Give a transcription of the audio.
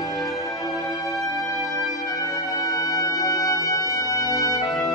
(no speech)